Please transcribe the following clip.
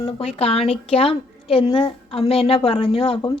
ഒന്ന് പോയി കാണിക്കാം എന്ന് അമ്മ എന്നെ പറഞ്ഞു. അപ്പം.